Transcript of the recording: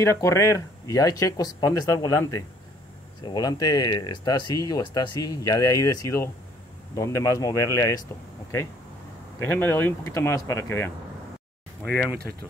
Ir a correr y ya checo dónde está el volante. Si el volante está así o está así, ya de ahí decido dónde más moverle a esto, ¿ok? Déjenme le doy un poquito más para que vean. Muy bien, muchachos.